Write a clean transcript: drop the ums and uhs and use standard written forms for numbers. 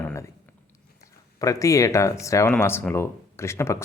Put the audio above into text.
ఉన్నది. ప్రతి ఏటా శ్రావణ మాసంలో కృష్ణపక్ష.